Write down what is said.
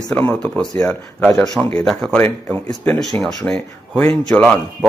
বিশ্রামরত প্রুশিয়ার রাজার সঙ্গে দেখা করেন এবং স্পেনের সিংহাসনে হোহেনজোলার্ন।